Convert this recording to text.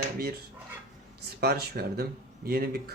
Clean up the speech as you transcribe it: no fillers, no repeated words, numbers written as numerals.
Bir sipariş verdim. Yeni bir